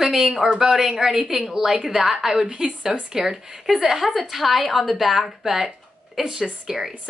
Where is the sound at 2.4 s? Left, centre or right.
Right.